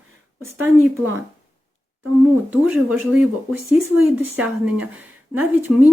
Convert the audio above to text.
останній план. Тому дуже важливо усі свої досягнення, навіть.